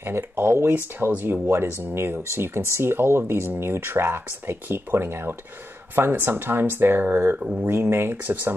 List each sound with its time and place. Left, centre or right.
0.0 s speech: right
7.3 s speech: right
7.7 s speech: right